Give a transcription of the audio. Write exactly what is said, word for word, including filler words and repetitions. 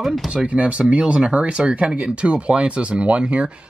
Oven, so you can have some meals in a hurry. So you're kind of getting two appliances in one here.